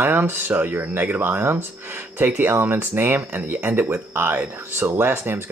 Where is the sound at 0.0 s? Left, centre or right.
Right.